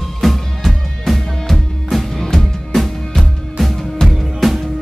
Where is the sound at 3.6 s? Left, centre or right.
Centre.